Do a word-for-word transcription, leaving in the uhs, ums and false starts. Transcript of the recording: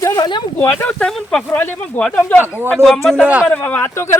ચાલો, અલે, હું ગોડો તમે મને પકડો, અલે, મને ગોડો સમજો. આ ગામમાં ગોડો છું લે. તમે મારે વાતો.